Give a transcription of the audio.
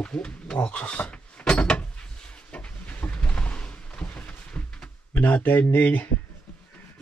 Kuvauksessa. Minä tein niin.